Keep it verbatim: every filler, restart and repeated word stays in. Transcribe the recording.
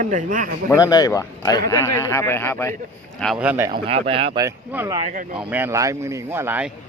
ได้มากครับ บ่ทันได้บ่ไปหาหาหาไปหาไปหาบ่ทันได้เอาหาไปหาไป ว่าหลายครับ เอาแม่นหลายมือนี่งัวหลาย